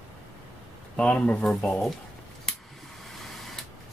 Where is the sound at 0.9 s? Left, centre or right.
Centre.